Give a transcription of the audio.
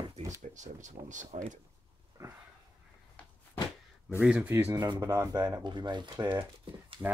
Move these bits over to one side. The reason for using the number 9 bayonet will be made clear now.